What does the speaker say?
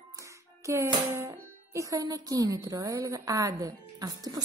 Και είχα ένα κίνητρο, έλεγα άντε, αυτή που